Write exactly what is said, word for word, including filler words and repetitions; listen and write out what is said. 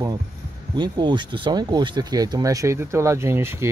Banco. O encosto, só um encosto aqui. Aí tu mexe aí do teu ladinho esquerdo.